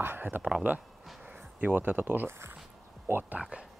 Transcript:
Это правда. И вот это тоже вот так.